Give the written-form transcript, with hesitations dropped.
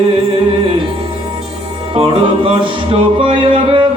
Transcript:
বড় কষ্ট পাইয়ার।